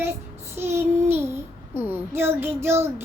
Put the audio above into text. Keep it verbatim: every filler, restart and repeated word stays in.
Sini Hmm. joget-joget.